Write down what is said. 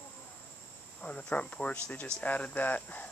On the front porch, they just added that.